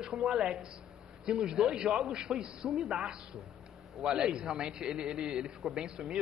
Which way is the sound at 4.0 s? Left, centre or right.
Centre.